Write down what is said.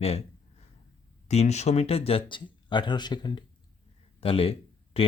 300 metre যাচ্ছে 18 সেকেন্ডে। তাহলে।